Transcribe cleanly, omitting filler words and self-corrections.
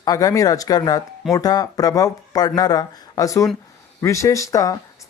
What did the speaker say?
आगामी राजकारणात मोठा प्रभाव पाडणारा असून विशेषतः.